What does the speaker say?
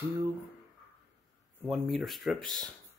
2 1 meter strips.